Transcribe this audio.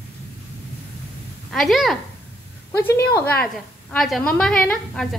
आजा, कुछ नहीं होगा, आजा आजा, मम्मा है ना, आजा।